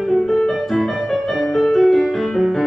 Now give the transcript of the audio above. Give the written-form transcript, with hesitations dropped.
(no speech)